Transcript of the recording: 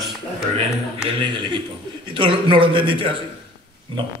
Por el bien del equipo. ¿Y tú no lo entendiste así? No.